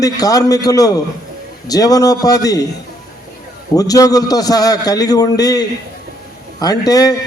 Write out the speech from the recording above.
కార్మికులు జీవనోపాధి ఉద్యోగులతో సహా కలిగి ఉండి, అంటే.